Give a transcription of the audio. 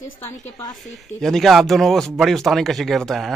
उस्तानी के पास सीखती। यानी कि आप दोनों उस बड़ी उस्तानी के शागिर्द हैं।